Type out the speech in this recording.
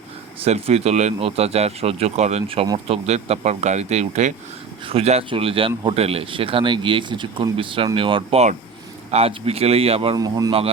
Selfie তোলেন, অত্যাচার সহ্য করেন সমর্থকদের, তারপর গাড়িতে উঠে সোজা চলে যান হোটেলে। সেখানে গিয়ে কিছুক্ষণ বিশ্রাম নেওয়ার পর আজ বিকেলেই আবার মোহনবাগান।